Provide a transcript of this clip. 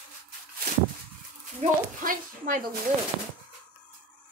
Don't punch my balloon.